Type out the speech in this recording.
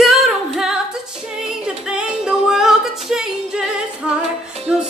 You don't have to change a thing, the world could change its heart. No.